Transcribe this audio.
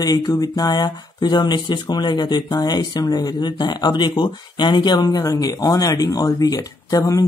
ए cube इतना आया, फिर जब हमने इससे इसको मिलाया गया तो इतना आया, इससे मिलाया गया तो इतना आया। अब देखो यानी कि अब हम क्या करेंगे, on adding all we get, जब हम इन